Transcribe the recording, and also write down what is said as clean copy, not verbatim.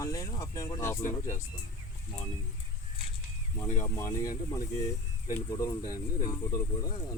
Online, offline కూడా? Offline కూడా చేస్తాం. మార్నింగ్ అంటే మనకి రెండు ఫోటోలు ఉంటాయండి. రెండు ఫోటోలు కూడా.